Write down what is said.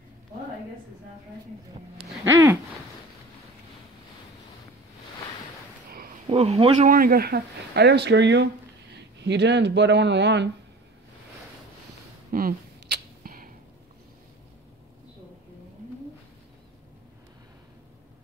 Well, I guess it's not frightening anymore. Where's your running? I didn't scare you. You didn't, but I want to run.